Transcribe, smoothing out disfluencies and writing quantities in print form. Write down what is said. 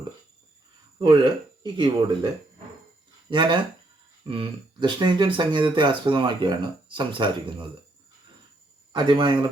അപ്പോൾ ഈ കീബോർഡിൽ ഞാൻ ദക്ഷിണേന്ത്യൻ സംഗീതത്തെ ആസ്പദമാക്കിയാണ് സംസാരിക്കുന്നത്. ആദ്യമായി നിങ്ങൾ.